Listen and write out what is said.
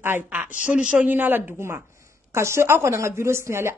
A solution ɲini a la duguma ka so. Aw kana n ka vidéo signaler.